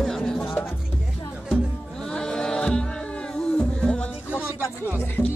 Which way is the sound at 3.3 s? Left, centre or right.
Centre.